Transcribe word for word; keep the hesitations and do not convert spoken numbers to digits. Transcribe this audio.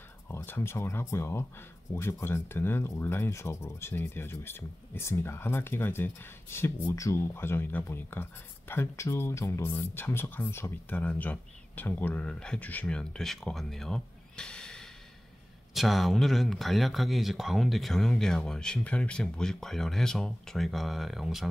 어, 참석을 하고요. 오십 퍼센트는 온라인 수업으로 진행이 되어지고 있습니다. 한 학기가 이제 십오 주 과정이다 보니까 팔 주 정도는 참석하는 수업이 있다는 점 참고를 해주시면 되실 것 같네요. 자, 오늘은 간략하게 이제 광운대 경영대학원 신편입생 모집 관련해서 저희가 영상